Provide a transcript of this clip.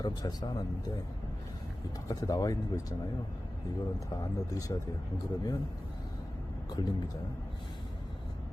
나름 잘 쌓아놨는데 이 바깥에 나와 있는 거 있잖아요. 이거는 다 안 넣어드리셔야 돼요. 안 그러면 걸립니다.